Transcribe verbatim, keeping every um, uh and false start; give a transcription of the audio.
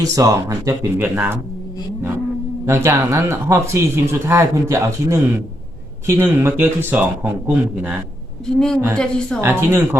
ที่สองมันจะเป็นเวียดนามเนาะหลังจากนั้นรอบสี่ทีมสุดท้ายเพิ่นจะเอาที่หนึ่งที่หนึ่งมาเจอที่สองของกลุ่มสินะ ที่หนึ่งมันจะที่สอง อ่าที่หนึ่งของ